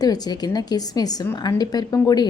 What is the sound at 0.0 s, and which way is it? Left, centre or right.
A woman's voice, centre.